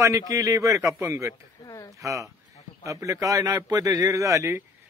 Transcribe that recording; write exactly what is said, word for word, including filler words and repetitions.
आणि केली बर का पंगत. हा, आपलं काय नाही, पदशीर झाली.